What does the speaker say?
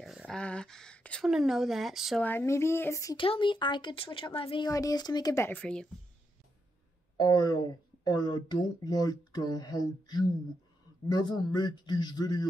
Just want to know that, so maybe if you tell me, I could switch up my video ideas to make it better for you. I don't like how you never make these videos.